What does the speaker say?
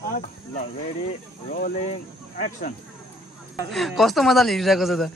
ल, ready, rolling, action. कस्तो मजाले हिँडिरहेको छ त।